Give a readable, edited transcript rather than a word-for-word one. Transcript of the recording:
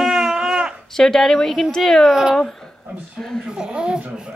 Show Daddy what you can do. I'm swamped with work until then.